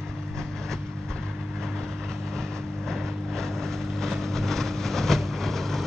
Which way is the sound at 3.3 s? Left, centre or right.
Centre.